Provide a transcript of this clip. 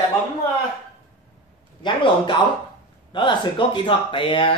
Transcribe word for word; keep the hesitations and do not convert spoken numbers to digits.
Bấm gắn lộn cổng, đó là sự cố kỹ thuật tại.